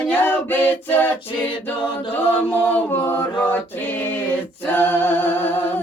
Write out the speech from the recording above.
Биться, чи додому воротиться.